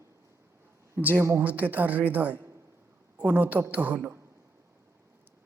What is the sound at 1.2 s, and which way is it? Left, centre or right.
Speech, right.